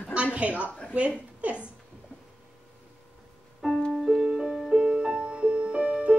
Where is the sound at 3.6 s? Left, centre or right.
Centre.